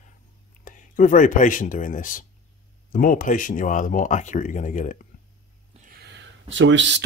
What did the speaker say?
You can be very patient doing this. The more patient you are, the more accurate you're going to get it. So we've